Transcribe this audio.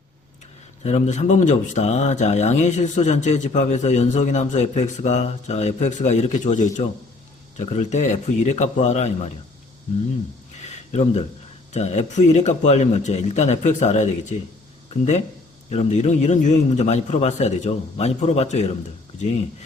자, 여러분들 3번 문제 봅시다. 자, 양의 실수 전체의 집합에서 연속인 함수 fx가, 자, fx가 이렇게 주어져 있죠. 자, 그럴 때 f1의 값 구하라, 이 말이야. 여러분들, 자, f1의 값 구하려면 이제 일단 fx 알아야 되겠지. 근데 여러분들 이런 유형의 문제 많이 풀어봤어야 되죠. 많이 풀어봤죠, 여러분들. 그지?